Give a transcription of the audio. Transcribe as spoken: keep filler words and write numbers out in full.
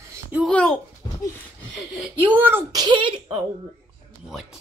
You little, you little kid. Oh, what?